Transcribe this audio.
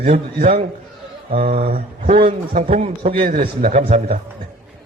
이상 후원 상품 소개해드렸습니다. 감사합니다. 네.